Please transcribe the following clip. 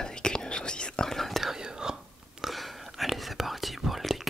Avec une saucisse à l'intérieur. Allez, c'est parti pour la dégustation.